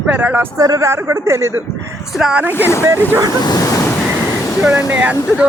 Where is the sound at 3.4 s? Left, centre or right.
Left.